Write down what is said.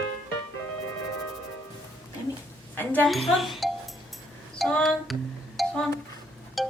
뱀이 앉아. 손. 손. 손.